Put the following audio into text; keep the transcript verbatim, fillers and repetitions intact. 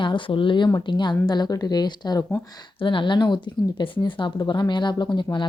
யாரும் சொல்லவே மாட்டீங்க, அந்த அளவுக்கு டேஸ்ட்டாக இருக்கும். அதை நல்லெண்ணெய் ஊற்றி கொஞ்சம் பிசைஞ்சு சாப்பிட்டு பாருங்கள். மேலாப்பில் கொஞ்சம்.